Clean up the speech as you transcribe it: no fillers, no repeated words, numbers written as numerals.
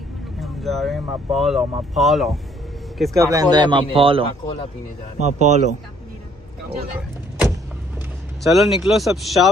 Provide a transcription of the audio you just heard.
हम जा रहे हैं मापोलो। मापोलो किसका प्लान था? मापोलो। पाकोला पीने जा रहे हैं। मापोलो। चलो निकलो सब।